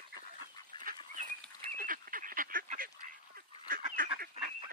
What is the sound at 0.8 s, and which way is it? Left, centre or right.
Goose, right.